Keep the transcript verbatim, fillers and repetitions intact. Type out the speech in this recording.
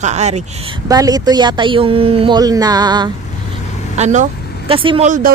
Kaari. Bali, ito yata yung mall na ano, kasi mall daw.